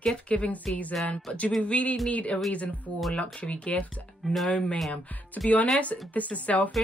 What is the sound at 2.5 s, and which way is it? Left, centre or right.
Speech, left.